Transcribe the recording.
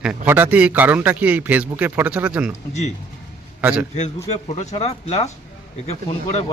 হ্যাঁ, হঠাৎই এই কারণটা কি এই ফেসবুকে ফটো ছাড়ার জন্য? জি। আচ্ছা। ফেসবুকে ফটো ছাড়া প্লাস একে ফোন করে।